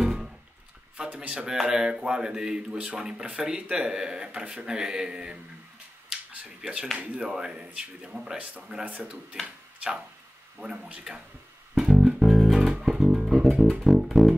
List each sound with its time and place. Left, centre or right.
0.0 s music: centre
0.9 s speech: right
7.2 s speech: centre
8.4 s speech: right
10.6 s speech: centre
11.8 s music: centre
12.8 s bass guitar: centre
13.8 s music: centre